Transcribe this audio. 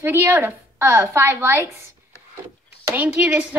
Video to 5 likes. Thank you. This is